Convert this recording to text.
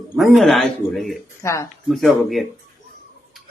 มันมีหลายสูตรเลย ค่ะ มื้อเช้าก็เฮ็ด